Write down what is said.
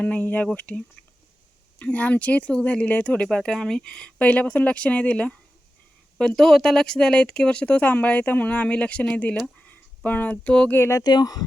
नाही ह्या गोष्टी. आमचीही चूक झालेली आहे थोडीफार, कारण आम्ही पहिल्यापासून लक्ष नाही दिलं. पण तो होता लक्ष द्यायला, इतकी वर्ष तो सांभाळायचा म्हणून आम्ही लक्ष नाही दिलं. पण तो गेला ते.